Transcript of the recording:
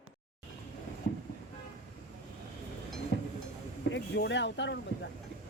એક જોડે આવતા રહો ને બધા.